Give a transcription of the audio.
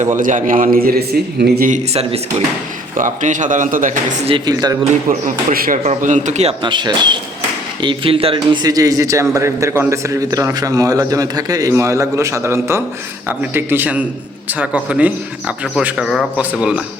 বলে যে আমি আমার নিজের এসি নিজেই সার্ভিস করি। তো আপনি সাধারণত দেখা গেছে যে ফিল্টারগুলি পরিষ্কার করা পর্যন্ত কি আপনার শেষ। এই ফিল্টারের নিচে যে এই যে চেম্বারের ভিতরে কন্ডেন্সারের ভিতরে অনেক সময় ময়লা জমে থাকে, এই ময়লাগুলো সাধারণত আপনি টেকনিশিয়ান ছাড়া কখনই আপনার পরিষ্কার করা পসিবল না।